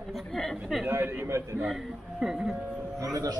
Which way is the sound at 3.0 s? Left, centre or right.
Right.